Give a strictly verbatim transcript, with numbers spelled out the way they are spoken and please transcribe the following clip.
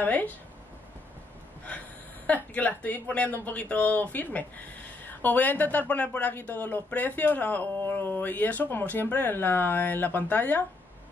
¿Veis? Que la estoy poniendo un poquito firme. Os voy a intentar poner por aquí todos los precios o, y eso, como siempre, en la, en la pantalla.